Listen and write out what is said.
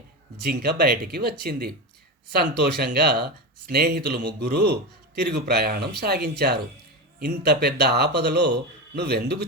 జింక బయటికి వచ్చింది. సంతోషంగా స్నేహితులు ముగ్గురు తిరుగు ప్రయాణం సాగించారు. ఇంత పెద్ద ఆపదలో నువ్వెందుకు